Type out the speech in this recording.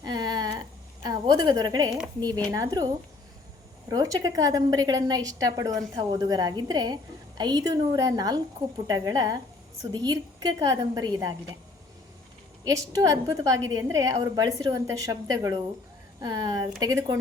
ಓದುಗ ದೊರೆಗಳೇ, ನೀವೇನಾದರೂ ರೋಚಕ ಕಾದಂಬರಿಗಳನ್ನು ಇಷ್ಟಪಡುವಂಥ ಓದುಗರಾಗಿದ್ದರೆ 504 ಪುಟಗಳ ಸುದೀರ್ಘ ಕಾದಂಬರಿ ಇದಾಗಿದೆ. ಎಷ್ಟು ಅದ್ಭುತವಾಗಿದೆ ಅಂದರೆ ಅವರು ಬಳಸಿರುವಂಥ ಶಬ್ದಗಳು, ತೆಗೆದುಕೊಂಡು.